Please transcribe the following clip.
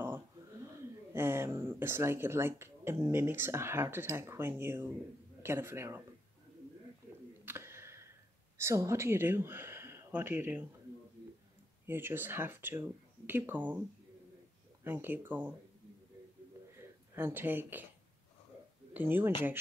All. It's like it mimics a heart attack when you get a flare up. So what do you do? What do you do? You just have to keep going and keep going and take the new injection.